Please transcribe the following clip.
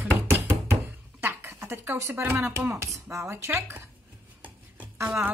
Klípy. Tak a teďka už si bereme na pomoc váleček. A